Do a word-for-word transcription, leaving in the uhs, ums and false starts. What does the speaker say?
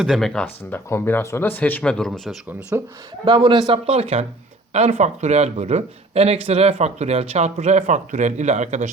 Demek aslında kombinasyonda seçme durumu söz konusu. Ben bunu hesaplarken n faktöriyel bölü n eksi r faktöriyel çarpı r faktöriyel ile arkadaşlar.